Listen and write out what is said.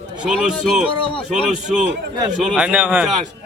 1600, 1600, 1650।